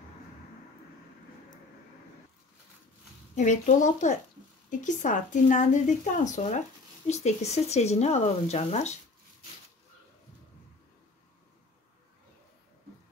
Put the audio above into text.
Evet, dolapta 2 saat dinlendirdikten sonra üstteki strecini alalım canlar.